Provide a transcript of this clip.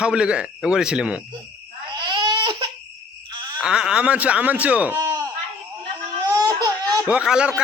খাওঁ বুলি কৰিছিলে মোক। আম আনছো, আম আনছো। অ কালাৰ।